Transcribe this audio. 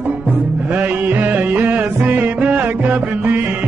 هيا يا زينة قبلي.